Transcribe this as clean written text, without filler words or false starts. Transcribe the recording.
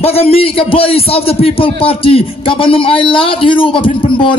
Ba ka mih ka Voice of the People Party, kaban ym ailad hi ruh ba phin pynbor.